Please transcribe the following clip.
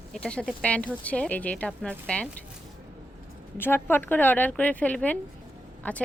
এটার সাথে প্যান্ট হচ্ছে এই যে এটা আপনার প্যান্ট। ঝটপট করে অর্ডার করে ফেলবেন। আচ্ছা।